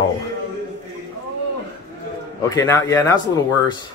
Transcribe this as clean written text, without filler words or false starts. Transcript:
Okay, now, yeah, now it's a little worse.